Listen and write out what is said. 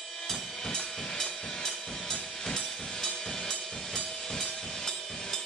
(no speech)